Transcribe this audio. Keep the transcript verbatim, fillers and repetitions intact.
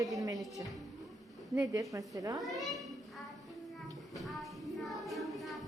Bilmen için. Nedir mesela? Abimle, abimle, ablamdan.